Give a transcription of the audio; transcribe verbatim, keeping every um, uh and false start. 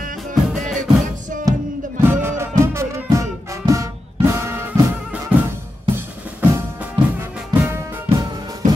Derek Watson, de majoor van politie.